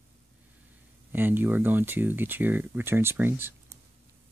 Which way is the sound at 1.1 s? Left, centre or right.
Centre.